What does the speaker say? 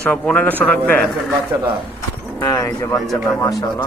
175 রাখবেন। বাচ্চাটা। হ্যাঁ, এই যে বাচ্চাটা মাশাআল্লাহ।